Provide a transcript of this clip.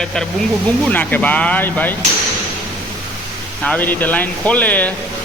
અત્યારે બુંગુ બુંગુ નાખે ભાઈ ભાઈ. આવી રીતે લાઈન ખોલે.